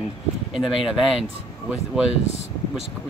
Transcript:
In the main event was